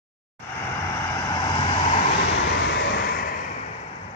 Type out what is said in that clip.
(no speech)